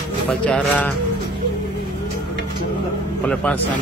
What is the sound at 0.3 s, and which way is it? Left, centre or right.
Music, centre.